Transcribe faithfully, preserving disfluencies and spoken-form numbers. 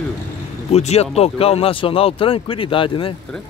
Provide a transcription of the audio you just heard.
Podia tocar o Nacional tranquilidade, né?